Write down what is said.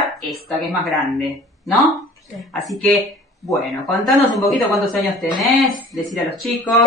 Esta, que es más grande, ¿no? Sí. Así que, bueno, contanos un poquito cuántos años tenés, decir a los chicos.